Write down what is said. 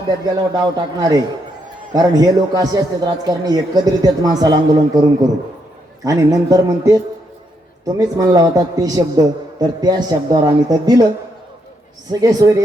गेल्यावर डाव टाकणारे, कारण हे लोक असे असतात राजकारणी, एकत्रित माणसाला आंदोलन करून करून आणि नंतर म्हणते तुम्हीच म्हणला होता ते शब्द, तर त्या शब्दावर आम्ही तर दिलं. सगळे सोयरे.